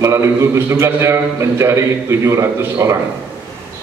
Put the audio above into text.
Melalui gugus tugasnya mencari 700 orang.